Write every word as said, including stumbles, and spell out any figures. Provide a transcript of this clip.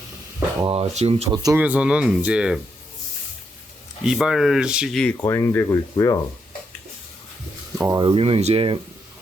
와, 지금 저쪽에서는 이제 이발식이 거행되고 있고요. 어, 여기는 이제.